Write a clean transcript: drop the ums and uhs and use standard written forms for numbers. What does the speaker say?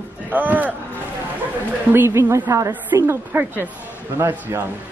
Leaving without a single purchase. The night's young.